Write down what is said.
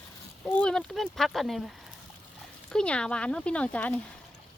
อุ้ยมันก็เป็นผักอันนี้คือหญ้าหวานเนาะพี่น้องจ๋าเนี่ย